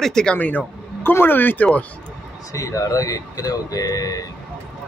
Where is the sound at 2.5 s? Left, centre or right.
Left.